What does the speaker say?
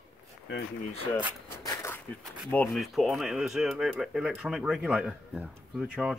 The only thing he's modern is put on it is an electronic regulator for the charge.